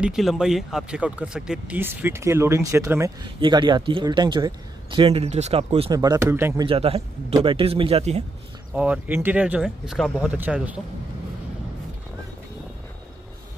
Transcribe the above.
गाड़ी की लंबाई है आप चेकआउट कर सकते हैं, 30 फीट के लोडिंग क्षेत्र में ये गाड़ी आती है। फ्यूल टैंक जो है 300 लीटर्स का आपको इसमें बड़ा फ्यूल टैंक मिल जाता है, दो बैटरीज मिल जाती हैं और इंटीरियर जो है इसका बहुत अच्छा है दोस्तों।